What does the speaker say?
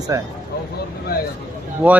है? 100 रुपये में आएगा। वो।